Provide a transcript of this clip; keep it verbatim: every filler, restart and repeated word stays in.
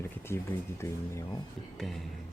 이렇게 디브이디도 있네요. 빅뱅.